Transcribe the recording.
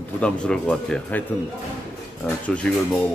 부담스러울 것 같아요. 하여튼 조식을 먹어보고.